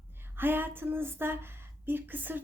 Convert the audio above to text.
Hayatınızda bir kısır